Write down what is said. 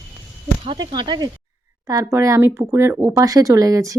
হাতে কাঁটা গেছে। তারপরে আমি পুকুরের ওপাশে চলে গেছি।